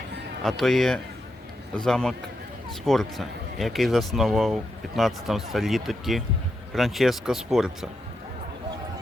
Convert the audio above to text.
А то є замок Сфорца, який заснував у 15 столітті Франческо Сфорца.